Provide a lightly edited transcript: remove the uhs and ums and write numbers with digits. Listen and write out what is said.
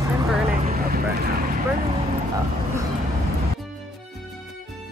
I'm burning up right now. Burning up.